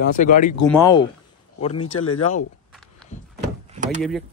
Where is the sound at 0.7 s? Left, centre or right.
Centre.